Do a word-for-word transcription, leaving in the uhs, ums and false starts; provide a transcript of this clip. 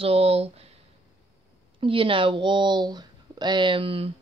All, you know, all, um,